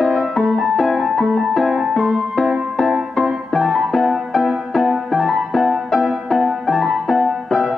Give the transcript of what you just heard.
(no speech)